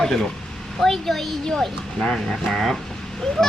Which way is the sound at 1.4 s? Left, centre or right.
Centre.